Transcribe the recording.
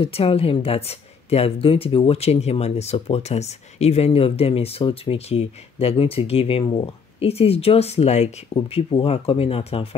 To tell him that they are going to be watching him and his supporters. If any of them insult Wike, they are going to give him more. It is just like people who are coming out and